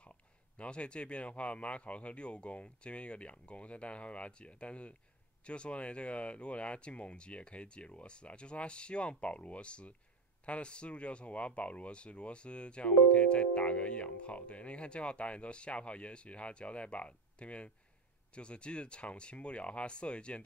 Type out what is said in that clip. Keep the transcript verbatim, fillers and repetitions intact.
好，然后所以这边的话，马考克六攻，这边一个两攻，这当然他会把它解，但是就说呢，这个如果人家进猛击也可以解罗斯啊，就说他希望保罗斯，他的思路就是说我要保罗斯，罗斯这样我可以再打个一两炮，对，那你看这炮打完之后下炮，也许他只要再把这边就是即使场清不了，他射一箭。